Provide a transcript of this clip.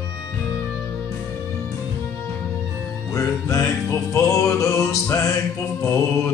We're thankful for those, thankful for.